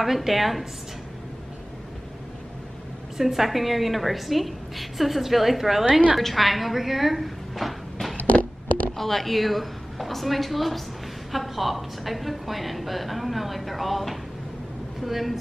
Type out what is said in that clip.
Haven't danced since second year of university, so this is really thrilling. We're trying over here. I'll let you. Also, my tulips have popped. I put a coin in, but I don't know, like they're all flimsy.